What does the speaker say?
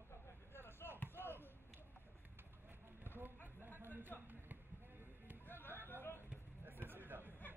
يلا شوف شوف.